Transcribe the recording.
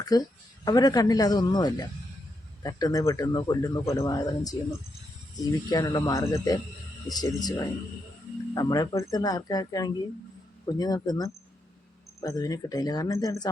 അവരുടെ കണ്ണിൽ അതൊന്നുമല്ല. തട്ടുന്നു, വെട്ടുന്നു, കൊല്ലുന്നു, കൊലപാതകം ചെയ്യുന്നു, ജീവിക്കാനുള്ള മാർഗത്തെ നിഷേധിച്ചു കളയുന്നു. നമ്മളെപ്പോലത്തുള്ള ആൾക്കാർക്കാണെങ്കിൽ കുഞ്ഞുങ്ങൾക്കൊന്നും വധുവിനെ കിട്ടില്ല. കാരണം എന്താണ്?